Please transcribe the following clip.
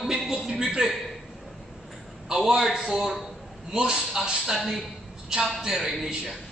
Big book ni Bipre. Award for Most Outstanding Chapter in Asia.